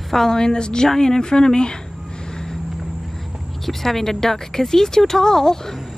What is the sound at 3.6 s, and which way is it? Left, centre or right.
Speech, centre.